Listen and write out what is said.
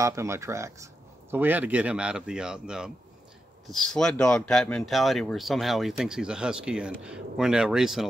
In my tracks. So we had to get him out of the sled dog type mentality where somehow he thinks he's a husky and we're in that racing.